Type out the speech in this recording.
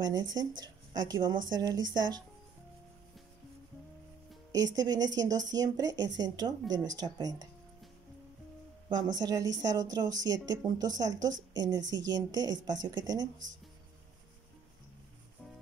Va en el centro. Aquí vamos a realizar, este viene siendo siempre el centro de nuestra prenda. Vamos a realizar otros 7 puntos altos en el siguiente espacio que tenemos.